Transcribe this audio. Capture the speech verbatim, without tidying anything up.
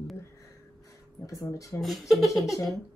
Put some on the chin, chin, chin, chin.